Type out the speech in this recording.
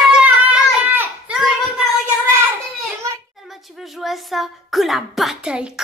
C'est moi qui va regarder. Salma, tu veux jouer à ça? Que la bataille.